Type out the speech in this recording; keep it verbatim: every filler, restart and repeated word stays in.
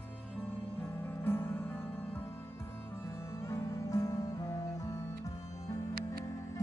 (no speech)